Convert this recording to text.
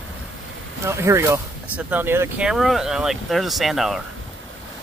Oh, here we go. I set down the other camera and I'm like, there's a sand dollar.